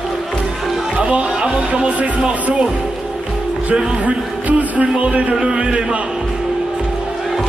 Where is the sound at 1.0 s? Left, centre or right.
Right.